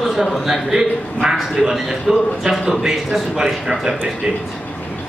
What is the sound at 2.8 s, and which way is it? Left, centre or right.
A man's voice, centre.